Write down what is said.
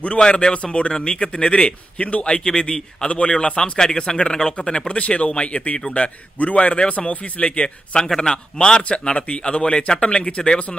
ഗുരുവായൂർ ദേവസ്വം ബോർഡിന്റെ നീക്കത്തിനെതിരെ ഹിന്ദു ഐക്യവേദി അതുപോലെയുള്ള സാംസ്കാരിക സംഘടനകളൊക്കെ തന്നെ പ്രതിഷേധവുമായി എത്തിയിട്ടുണ്ട്. ഗുരുവായൂർ ദേവസ്വം ഓഫീസിലേക്ക് സംഘടന മാർച്ച് നടത്തി. അതുപോലെ ചട്ടം ലംഘിച്ച് ദേവസ്വം